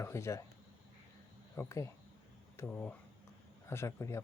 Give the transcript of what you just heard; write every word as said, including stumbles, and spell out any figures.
হয়ে যায়। ওকে, তো আশা করি।